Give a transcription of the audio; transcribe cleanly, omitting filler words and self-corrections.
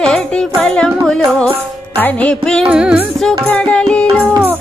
ఫలములో కనిపించు కడలిలో.